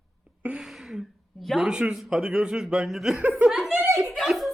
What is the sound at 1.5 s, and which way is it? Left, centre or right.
Speech, centre.